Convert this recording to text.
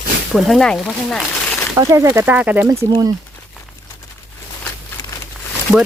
ผลทางไหนเพราะทางไหนเอาแท่ใส่กระตาก็ได้มันสิมุน